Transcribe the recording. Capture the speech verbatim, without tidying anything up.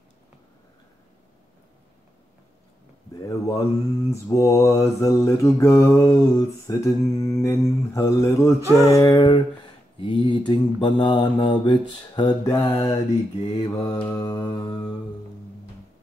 There once was a little girl sitting in her little chair, eating banana which her daddy gave her.